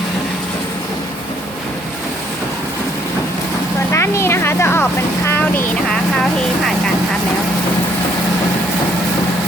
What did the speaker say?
ส่วนด้านนี้นะคะจะออกเป็นข้าวดีนะคะ ข้าวที่ผ่านการคัดแล้ว